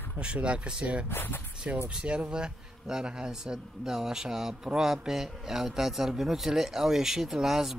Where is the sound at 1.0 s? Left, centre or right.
Left.